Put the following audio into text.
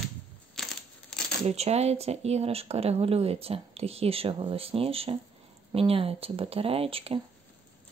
Включається іграшка, регулюється тихіше, голосніше, міняються батареєчки.